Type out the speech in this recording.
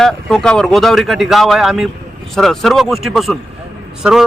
टोकावर गोदावरी काठी गाव आहे. आम्ही सर्व गोष्टीपासून सर्व.